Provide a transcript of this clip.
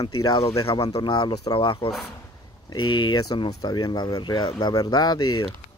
Tirados, dejan abandonados los trabajos y eso no está bien, la verdad. Y